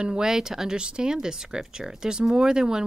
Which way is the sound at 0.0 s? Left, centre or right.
Centre.